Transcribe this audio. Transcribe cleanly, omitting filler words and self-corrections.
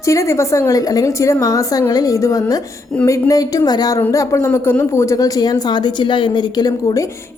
ചില ദിവസങ്ങളിൽ അല്ലെങ്കിൽ ചില മാസങ്ങളിൽ ഇത് വന്ന് മിഡ് നൈറ്റും വരാറുണ്ട്. അപ്പോൾ നമുക്കൊന്നും പൂജകൾ ചെയ്യാൻ സാധിച്ചില്ല എന്നിരിക്കലും കൂടി.